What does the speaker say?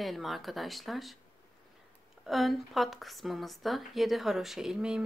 Arkadaşlar. Ön pat kısmımızda 7 haroşa ilmeğimiz.